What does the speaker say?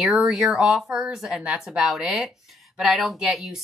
Mirror your offers, and that's about it. But I don't get you